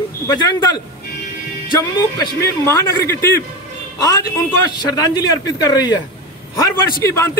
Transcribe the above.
बजरंग दल जम्मू कश्मीर महानगर की टीम आज उनको श्रद्धांजलि अर्पित कर रही है। हर वर्ष की भांति।